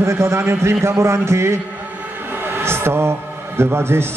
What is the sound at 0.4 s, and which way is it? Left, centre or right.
A man's voice, right.